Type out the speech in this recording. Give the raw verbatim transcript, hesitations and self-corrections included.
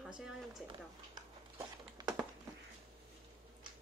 好像要用剪刀。